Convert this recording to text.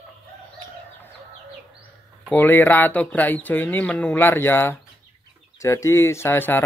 Kolera atau brak hijau ini menular ya. Jadi saya